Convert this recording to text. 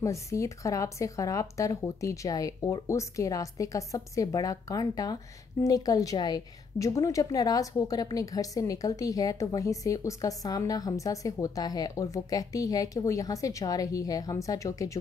मज़ीद ख़राब से ख़राब तर होती जाए और उसके रास्ते का सबसे बड़ा कांटा निकल जाए। जुगनू जब नाराज़ होकर अपने घर से निकलती है तो वहीं से उसका सामना हमज़ा से होता है और वो कहती है कि वो यहाँ से जा रही है। हमज़ा जो कि।